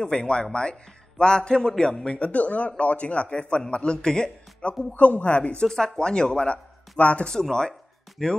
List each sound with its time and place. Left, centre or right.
0.0 s a man's voice: centre
2.1 s speech: left
4.9 s speech: left
5.6 s speech: centre; by 7.2 s left
7.2 s speech: centre